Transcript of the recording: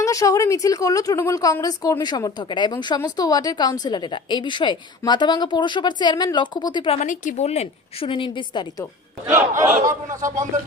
শহরে মিছিল করল তৃণমূল কংগ্রেস কর্মী সমর্থকেরা এবং সমস্ত ওয়ার্ডের কাউন্সিলরেরা। এই বিষয়ে মাথাভাঙ্গা পৌরসভার চেয়ারম্যান লক্ষ্যপতি প্রামাণিক কি বললেন, শুনে নিন বিস্তারিত। সর্বনাশা বন্ধের।